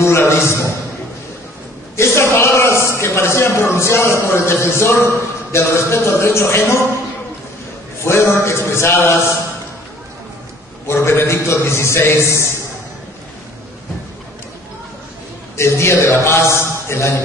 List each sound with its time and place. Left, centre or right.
0.0 s a man's voice: left
2.3 s a sound: left
2.9 s a man's voice: left
8.0 s a man's voice: left
10.9 s a man's voice: left
15.5 s a man's voice: left